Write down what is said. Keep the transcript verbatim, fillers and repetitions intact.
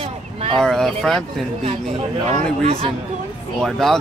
Or uh, Frampton beat me, and the only reason why Valdez.